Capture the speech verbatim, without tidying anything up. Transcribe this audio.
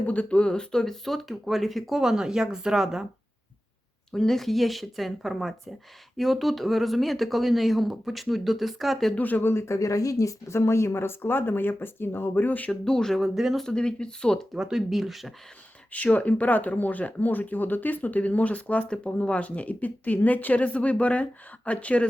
Буде сто відсотків кваліфіковано як зрада. У них є ще ця інформація. І отут, ви розумієте, коли вони його почнуть дотискати, дуже велика вірогідність, за моїми розкладами, я постійно говорю, що дуже вел- дев'яносто дев'ять відсотків, а то й більше, що імператор може, можуть його дотиснути, він може скласти повноваження і піти не через вибори, а через